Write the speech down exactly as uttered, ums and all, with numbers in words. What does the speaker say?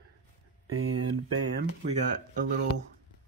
And bam, we got a little